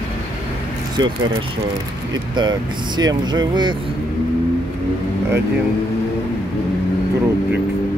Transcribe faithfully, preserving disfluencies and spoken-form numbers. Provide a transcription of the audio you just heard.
Все хорошо. Итак, семь живых, один трупик.